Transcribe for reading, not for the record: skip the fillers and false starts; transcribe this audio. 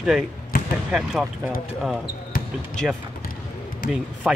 Today, Pat talked about Jeff being